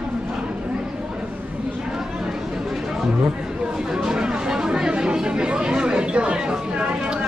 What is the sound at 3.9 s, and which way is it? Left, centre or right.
Chatter, centre.